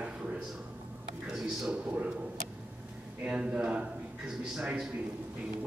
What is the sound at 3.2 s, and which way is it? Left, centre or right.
Speech, centre.